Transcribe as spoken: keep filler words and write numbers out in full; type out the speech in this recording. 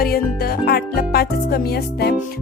पर्यंत आठला पाचच कमी असतंय.